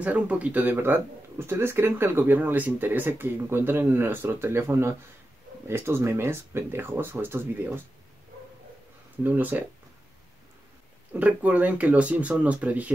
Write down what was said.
Pensar un poquito, de verdad, ¿ustedes creen que al gobierno les interese que encuentren en nuestro teléfono estos memes pendejos o estos videos? No lo sé. Recuerden que los Simpson nos predijeron.